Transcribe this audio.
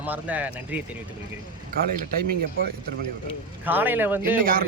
மனமார்ந்த நன்றியை தெரிவித்துக் கொள்கிறேன். காலையில் டைமிங் எப்போ, எத்தனை மணி வரும்? காலையில் வந்து.